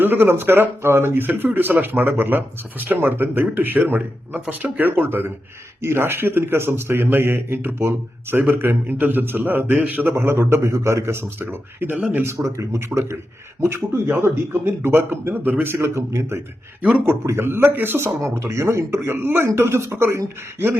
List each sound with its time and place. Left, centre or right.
0.0 s a man's voice: right
12.2 s a man's voice: right
18.3 s a man's voice: right
19.5 s a man's voice: right